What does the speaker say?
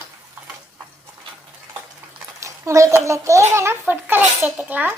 உங்களுக்கு இதில் தேவைன்னா ஃபுட் கலர் சேர்த்துக்கலாம்.